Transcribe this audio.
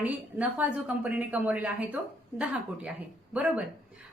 आणि नफा जो कंपनीने कमवलेला आहे तो 10 कोटी आहे, बरोबर?